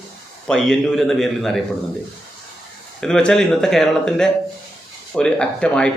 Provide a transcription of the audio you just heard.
പയ്യന്നൂർ എന്ന പേരിൽ ഇന്ന് അറിയപ്പെടുന്നുണ്ട്. എന്ന് വെച്ചാൽ ഇന്നത്തെ കേരളത്തിന്റെ ഒരു അറ്റമായിട്ട്.